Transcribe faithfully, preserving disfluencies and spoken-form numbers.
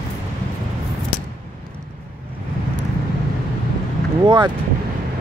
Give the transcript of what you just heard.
Вот.